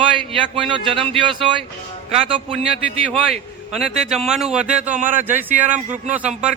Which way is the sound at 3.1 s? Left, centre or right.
Centre.